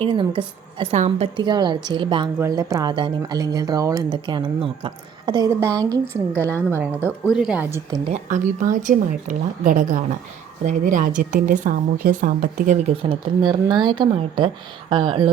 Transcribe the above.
ഇനി നമുക്ക് സാമ്പത്തിക വളർച്ചയിൽ ബാങ്കുകളുടെ പ്രാധാന്യം അല്ലെങ്കിൽ റോൾ എന്തൊക്കെയാണെന്ന് നോക്കാം. അതായത് ബാങ്കിങ് ശൃംഖല എന്ന് പറയുന്നത് ഒരു രാജ്യത്തിന്റെ അവിഭാജ്യമായിട്ടുള്ള ഘടകമാണ്. അതായത് രാജ്യത്തിന്റെ സാമൂഹ്യ സാമ്പത്തിക വികസനത്തിൽ നിർണായകമായിട്ട് ഉള്ള.